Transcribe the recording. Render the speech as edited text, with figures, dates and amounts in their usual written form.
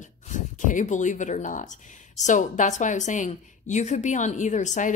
Okay, believe it or not. So that's why I was saying you could be on either side.